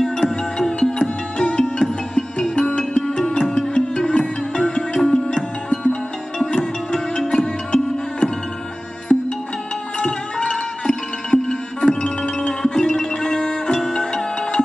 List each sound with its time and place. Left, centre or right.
0.0 s music: centre
6.3 s music: centre